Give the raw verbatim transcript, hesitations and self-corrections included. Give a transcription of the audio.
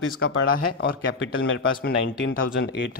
का पड़ा है और कैपिटल मेरे पास में nineteen thousand eight.